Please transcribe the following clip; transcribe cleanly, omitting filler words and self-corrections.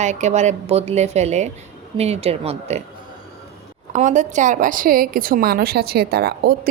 একেবারে বদলে ফেলে মিনিটের মধ্যে। আমাদের চারপাশে কিছু মানুষ আছে, তারা।